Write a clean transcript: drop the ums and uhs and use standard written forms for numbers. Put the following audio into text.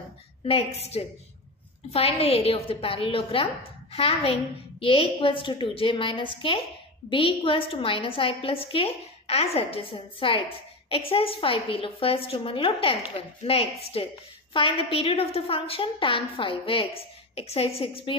Next, find the area of the parallelogram having A equals to 2j minus k, B equals to minus I plus k as adjacent sides. Exercise 5B లో first Roman లో 10th one. Next, find the period of the function tan 5x. Exercise 6B.